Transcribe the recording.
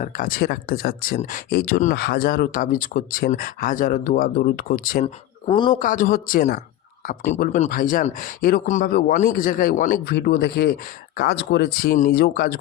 কাছে রাখতে চাচ্ছেন। এই জন্য হাজারো তাবিজ করছেন, হাজারো দোয়া দরুদ করছেন, কোনো কাজ হচ্ছে না। আপনি বলবেন, ভাইজান, এরকমভাবে অনেক জায়গায় অনেক ভিডিও দেখে কাজ করেছি, নিজেও কাজ।